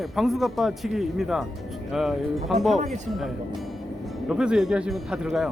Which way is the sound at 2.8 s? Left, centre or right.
Right.